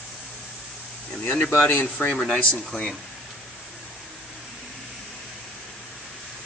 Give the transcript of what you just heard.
And the underbody and frame are nice and clean.